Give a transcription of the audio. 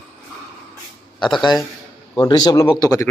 आता काय, कोण रिषभला बघतो का तिकडे?